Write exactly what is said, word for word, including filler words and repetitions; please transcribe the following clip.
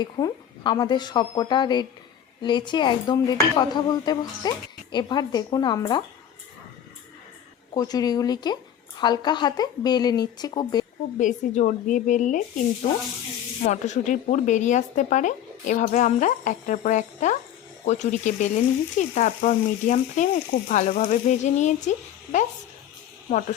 দেখুন, আমাদের সবকটা রেড লেচি একদম রেডি। কথা বলতে বলতে এবার দেখুন, আমরা কচুরিগুলিকে হালকা হাতে বেলে নিচ্ছি। খুব খুব বেশি জোর দিয়ে বেললে কিন্তু মটরশুঁটির পুর বেরিয়ে আসতে পারে। এভাবে আমরা একটার পর একটা কচুরিকে বেলে নিয়েছি। তারপর মিডিয়াম ফ্লেমে খুব ভালোভাবে ভেজে নিয়েছি। ব্যাস, মটর।